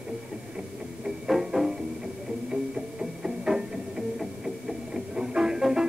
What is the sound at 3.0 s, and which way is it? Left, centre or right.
Music, centre.